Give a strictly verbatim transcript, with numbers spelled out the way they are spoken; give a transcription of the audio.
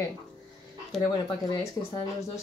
Pero bueno, para que veáis que están los dos.